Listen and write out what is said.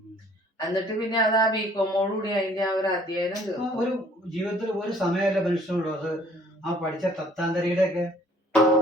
എന്നിട്ട് പിന്നെ അത് ആ ബികോമോടുകൂടി അതിന്റെ ആ ഒരു അധ്യയനം തീർത്തു. ഒരു ജീവിതത്തിൽ ഒരു സമയമല്ല മനുഷ്യനുള്ളൂ. അത് ആ പഠിച്ച തത്താന്തരിയുടെയൊക്കെ.